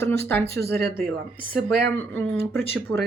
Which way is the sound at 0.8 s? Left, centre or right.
Right.